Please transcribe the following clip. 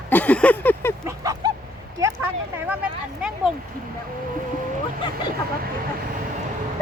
เก็บผักจังไหนว่าแม่นอันแมงบงกินแหม่โอ้ยแล้วก็เก็บ